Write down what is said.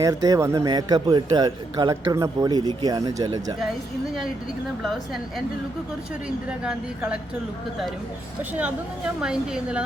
നേരത്തെ വന്ന് മേക്കപ്പ് ഇട്ട് കളക്ടറിനെ പോലെ ഇരിക്കുകയാണ് ജലജ. ഗൈസ്, ഇന്ന് ഞാൻ ഇട്ടിരിക്കുന്ന ബ്ലൗസ് എന്റെ ലുക്ക് കുറച്ചൊരു ഇന്ദിരാഗാന്ധി കളക്ടർ ലുക്ക് തരും. പക്ഷെ അതൊന്നും ഞാൻ മൈൻഡ് ചെയ്യുന്നില്ല.